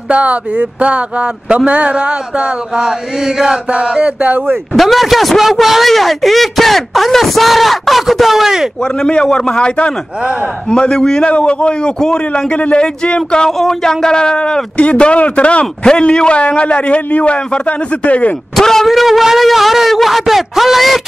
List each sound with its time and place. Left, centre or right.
0.1 s chant: right
4.7 s a man's voice: centre
8.8 s a man's voice: centre
13.5 s a man's voice: centre; by 18.3 s left
18.6 s a man's voice: centre
18.9 s a man's voice: centre